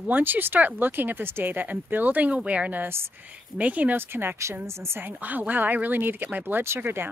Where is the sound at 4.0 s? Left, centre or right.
Right.